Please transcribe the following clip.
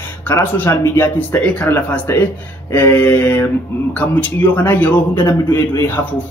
Karaa social mediatiis ta'ee karaa lafaas ta'ee kan muciyyoo kanaa yeroo hunda namni du'ee du'ee hafuuf.